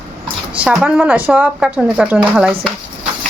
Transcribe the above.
সাবান মনে হয় সব কার্টুনে কার্টুনে হালাইছে।